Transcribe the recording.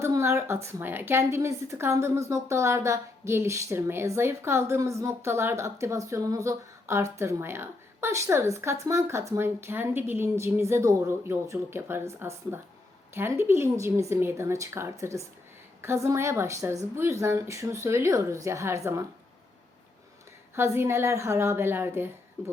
Adımlar atmaya, kendimizi tıkandığımız noktalarda geliştirmeye, zayıf kaldığımız noktalarda aktivasyonumuzu arttırmaya başlarız. Katman katman kendi bilincimize doğru yolculuk yaparız aslında. Kendi bilincimizi meydana çıkartırız. Kazımaya başlarız. Bu yüzden şunu söylüyoruz ya her zaman. Hazineler harabelerde.